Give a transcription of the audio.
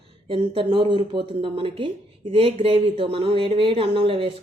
ఎంత నోరు ఊరిపోతుందో మనకి. ఇదే గ్రేవీతో మనం వేడి వేడి అన్నంలో వేసుకు.